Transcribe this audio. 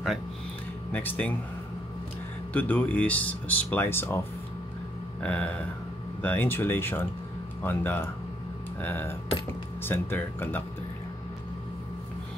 Right. Next thing to do is splice off the insulation on the center conductor.